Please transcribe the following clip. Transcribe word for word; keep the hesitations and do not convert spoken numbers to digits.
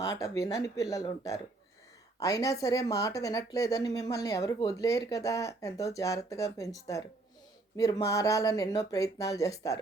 మాట వినని పిల్లలు ఉంటారు. అయినా సరే మాట వినట్లేదని మిమ్మల్ని ఎవరు వదిలేయరు కదా, ఎంతో జాగ్రత్తగా పెంచుతారు. మీరు మారాలని ఎన్నో ప్రయత్నాలు చేస్తారు.